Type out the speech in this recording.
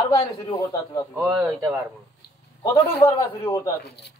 পারবায় নি চুরি করতা তুরা তুমি? ওই, ওইটা পারবো। কতটুকু পারবা চুরি করতা তুমি?